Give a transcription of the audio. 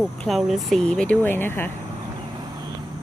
เคราฤาษีไปด้วยนะคะ